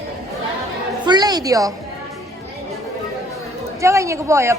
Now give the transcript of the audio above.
Full എഴുതിയോ? കഴിഞ്ഞേക്ക് പോയോ?